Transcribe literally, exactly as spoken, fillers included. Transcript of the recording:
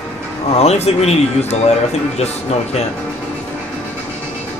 Oh, I don't even think we need to use the ladder. I think we just... No, we can't.